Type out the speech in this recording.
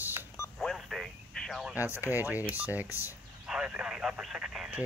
Wednesday, showers. That's KG86. Highs in the upper 60s.